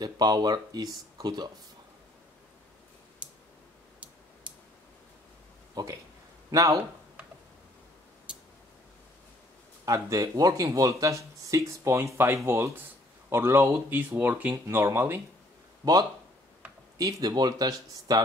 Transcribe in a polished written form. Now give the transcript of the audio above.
The power is cut off. Okay, now at the working voltage 6.5 volts, our load is working normally, but if the voltage